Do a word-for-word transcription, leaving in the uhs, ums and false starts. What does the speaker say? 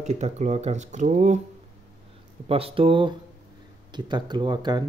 Kita keluarkan skru. Lepas tu kita keluarkan.